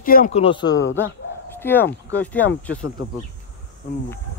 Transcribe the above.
Știam că nu o să, da? Știam ce se întâmplă.